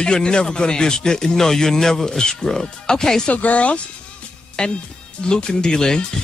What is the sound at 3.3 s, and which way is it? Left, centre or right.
Speech, left.